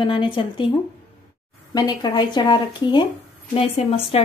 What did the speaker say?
बनाने चलती हूँ। मैंने कढ़ाई चढ़ा रखी है, मैं इसे मस्टर्ड।